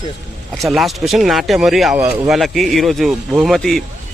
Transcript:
అచ్చా, last question, నాట్య మరి వాళ్ళకి ఈరోజు బహుమతి.